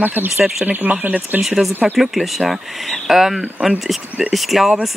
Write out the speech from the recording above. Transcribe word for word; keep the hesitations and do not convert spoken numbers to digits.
Habe mich selbstständig gemacht und jetzt bin ich wieder super glücklich. Ja. Ähm, und ich, ich glaube, es